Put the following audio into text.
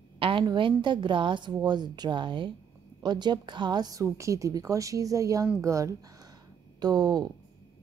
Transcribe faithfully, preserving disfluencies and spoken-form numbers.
And when the grass was dry, और जब घास सूखी थी, because she is a young girl, तो।